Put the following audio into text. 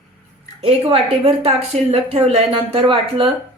एक वाटीभर ताक शिल्लक ठेवलंय, नंतर वाटलं.